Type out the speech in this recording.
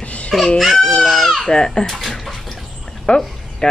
She loves it. Oh, got